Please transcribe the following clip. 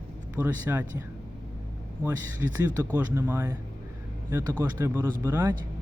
В поросяті. Ось шліців також немає. Його також треба розбирати.